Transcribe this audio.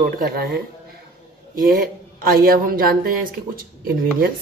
Load कर रहे हैं ये। आइए अब हम जानते हैं इसके कुछ इंग्रेडिएंट्स।